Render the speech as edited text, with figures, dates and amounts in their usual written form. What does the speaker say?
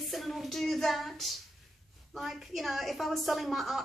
And it'll do that. Like, you know, if I was selling my art